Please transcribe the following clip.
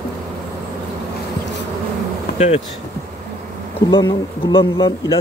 Evet. Kullanılan ilaç.